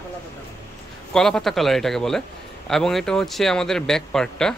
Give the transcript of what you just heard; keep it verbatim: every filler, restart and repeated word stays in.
কলাপাতা colour এটাকে বলে। এবং এটা হচ্ছে আমাদের ব্যাক পার্টটা।